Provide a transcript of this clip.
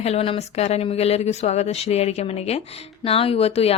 Hello, ನಮಸ್ಕಾರ, ನಿಮಗೆಲ್ಲರಿಗೂ ಸ್ವಾಗತ ಶ್ರೀ ಅಡುಗೆ ಮನೆಗೆ. ನಾವು ಇವತ್ತು ಯಾವ